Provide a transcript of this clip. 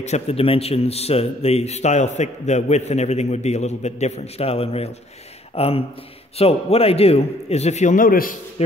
Except the dimensions, the stile, the width and everything would be a little bit different, stile and rails. So what I do is, if you'll notice,